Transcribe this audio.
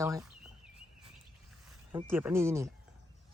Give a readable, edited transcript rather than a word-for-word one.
ให้ มันเก็บอันนี้นี่แหละ